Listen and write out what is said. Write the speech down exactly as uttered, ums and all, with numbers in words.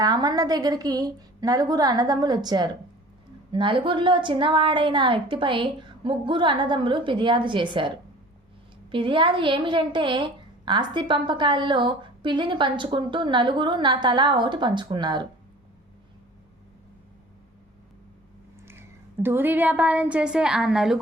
రామన్న దగ్గరికి నలుగురు అన్నదమ్ములు వచ్చారు. నలుగురిలో చిన్నవాడైన ఆ వ్యక్తిపై ముగ్గురు అన్నదమ్ములు ఫిర్యాదు చేశారు. ఫిర్యాదు ఏమిటంటే, ఆస్తి పంపకాల్లో పిల్లిని పంచుకుంటూ నలుగురు నా తలా ఒకటి పంచుకున్నారు. దూది వ్యాపారం చేసే ఆ నలుగురు.